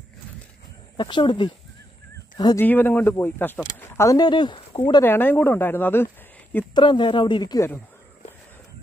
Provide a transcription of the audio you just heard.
രക്ഷപ്പെടുത്തി, അത് ജീവനും കൊണ്ട് പോയി. കഷ്ടം. അതിന്റെ ഒരു കൂടെ രണയും കൂടെ ഉണ്ടായിരുന്നു. അത് ഇത്രയും നേരം അവിടെ ഇരിക്കുമായിരുന്നു.